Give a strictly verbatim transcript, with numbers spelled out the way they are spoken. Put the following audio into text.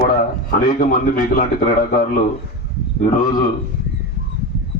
కూడా అనేక మంది మీకులాంటి క్రీడాకారులు ఈరోజు.